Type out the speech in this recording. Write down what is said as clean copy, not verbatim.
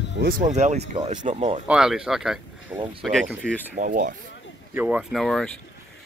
Well, this one's Ali's kite. It's not mine. Oh, Ali's, okay. Belongs to I get confused. My wife. Your wife, no worries.